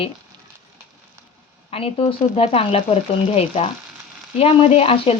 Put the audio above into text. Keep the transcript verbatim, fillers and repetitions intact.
आणि तो सुद्धा चांगला परतून घ्यायचा. यामध्ये असेल.